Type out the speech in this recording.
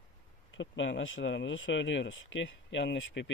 Tutmayan aşılarımızı söylüyoruz ki yanlış bir